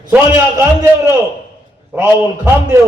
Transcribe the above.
ಸೋನಿಯಾ ಗಾಂಧಿ ಅವರು, ರಾಹುಲ್ ಗಾಂಧಿ ಅವರು.